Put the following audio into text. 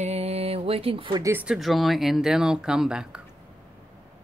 Waiting for this to dry and then I'll come back.